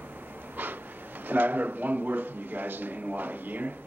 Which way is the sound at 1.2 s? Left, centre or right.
Right.